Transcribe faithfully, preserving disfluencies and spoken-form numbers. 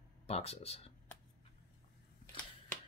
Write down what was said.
boxes.